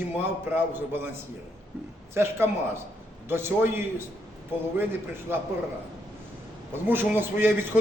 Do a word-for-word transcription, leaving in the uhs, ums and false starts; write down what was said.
Мав право забалансувати. Це ж КАМАЗ. До цієї половини прийшла пора. Тому що воно своє відходило.